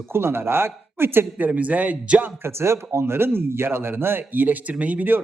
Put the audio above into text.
Kullanarak müttefiklerimize can katıp onların yaralarını iyileştirmeyi biliyoruz.